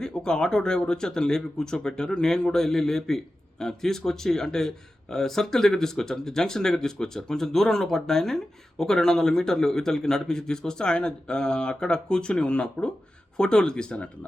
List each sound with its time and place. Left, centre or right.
0.0 s a man's voice: centre
13.3 s a man's voice: centre